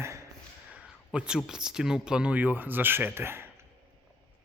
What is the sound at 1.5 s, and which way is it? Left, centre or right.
Speech, centre.